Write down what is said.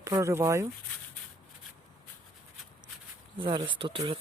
Прориваю. Зараз тут уже.